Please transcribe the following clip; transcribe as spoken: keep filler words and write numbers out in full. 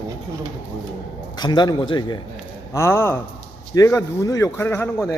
오 킬로미터 정도 보여요, 얘가. 간다는 거죠, 이게? 네. 아, 얘가 눈을 역할을 하는 거네.